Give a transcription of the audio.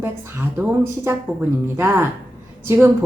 104동 시작 부분입니다. 지금